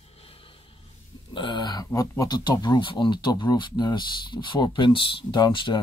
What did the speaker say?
What the top roof, on the top roof there's 4 pins downstairs.